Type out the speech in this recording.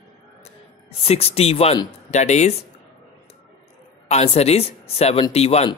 61. That is, answer is 71.